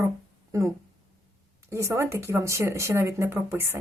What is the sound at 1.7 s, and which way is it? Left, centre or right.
Speech, right.